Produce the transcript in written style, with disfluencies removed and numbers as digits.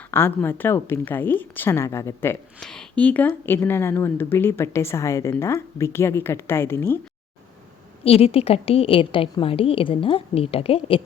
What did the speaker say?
ಆಗ ಮಾತ್ರ ಉಪ್ಪಿನಕಾಯಿ ಚೆನ್ನಾಗಾಗುತ್ತೆ. ಈಗ ಇದನ್ನು ನಾನು ಒಂದು ಬಿಳಿ ಬಟ್ಟೆ ಸಹಾಯದಿಂದ ಬಿಗಿಯಾಗಿ ಕಟ್ತಾ ಇದ್ದೀನಿ. ಈ ರೀತಿ ಕಟ್ಟಿ ಏರ್ ಟೈಟ್ ಮಾಡಿ ಇದನ್ನು ನೀಟಾಗಿ.